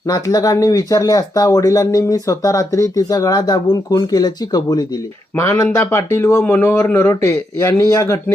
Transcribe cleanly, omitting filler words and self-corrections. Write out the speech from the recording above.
नातलगांनी विचारले असता वडिलांनी मी स्वतः रात्री तिचा गळा दाबून खून केल्याची कबुली दिली. महानंदा पाटील व मनोहर नरोटे यांनी या घटनेची.